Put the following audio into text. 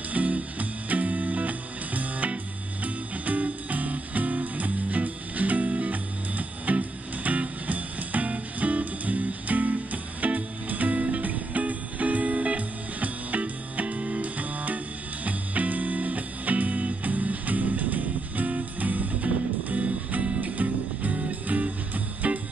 (no speech)